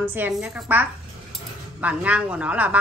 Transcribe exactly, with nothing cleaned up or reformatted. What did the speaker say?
xăng ti mét nhé các bác. Bản ngang của nó là.